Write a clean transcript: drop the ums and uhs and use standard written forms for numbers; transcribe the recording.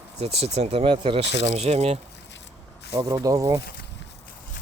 Ze 3 cm, resztę dam ziemię ogrodową.